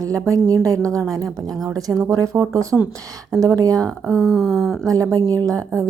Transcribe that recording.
നല്ല ഭംഗിയുണ്ടായിരുന്നു കാണാൻ. അപ്പം ഞങ്ങൾ അവിടെ ചെന്ന് കുറേ ഫോട്ടോസും എന്താ പറയുക, നല്ല ഭംഗിയുള്ള.